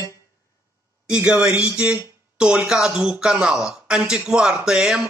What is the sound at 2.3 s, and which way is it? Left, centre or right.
Music, centre.